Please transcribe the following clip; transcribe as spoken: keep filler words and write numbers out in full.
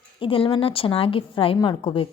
ಇದೆಲ್ಲವನ್ನು ಚೆನ್ನಾಗಿ ಫ್ರೈ ಮಾಡ್ಕೋಬೇಕು.